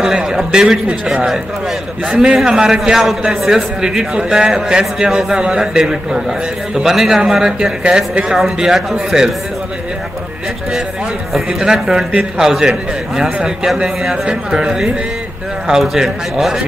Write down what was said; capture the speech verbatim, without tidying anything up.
लेंगे। अब डेबिट पूछ रहा है, इसमें हमारा क्या होता है, सेल्स क्रेडिट होता है, कैश क्या होगा हमारा, डेबिट होगा। तो बनेगा हमारा क्या, cash account D R to sales, और कितना ट्वेंटी थाउजेंड। यहाँ से हम क्या देंगे, यहाँ से ट्वेंटी थाउजेंड और।